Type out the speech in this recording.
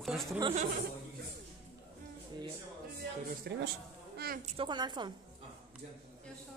Ты стримишь, что ли? Ты стримишь? Что на чем?